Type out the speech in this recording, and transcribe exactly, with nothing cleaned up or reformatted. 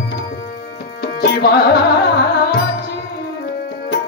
जीवाची.